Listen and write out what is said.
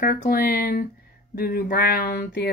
Kirkland, Doodoo Brown, Thea.